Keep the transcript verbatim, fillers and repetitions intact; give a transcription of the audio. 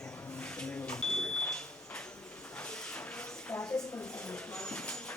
రాసేసుకుంటాను.